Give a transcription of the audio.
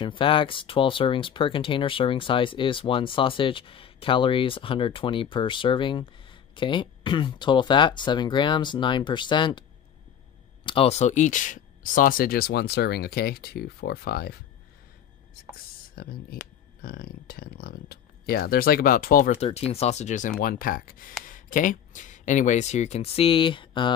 Facts, 12 servings per container. Serving size is 1 sausage. Calories, 120 per serving. Okay, total fat, 7 grams, 9%. Oh, so each sausage is 1 serving, okay? 2, 4, 5, 6, 7, 8, 9, 10, 11, 12. Yeah, there's like about 12 or 13 sausages in one pack. Okay, anyways, here you can see.